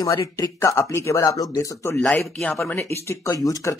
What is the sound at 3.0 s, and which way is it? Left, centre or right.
Speech, left.